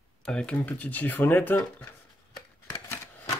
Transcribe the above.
Avec une petite chiffonnette.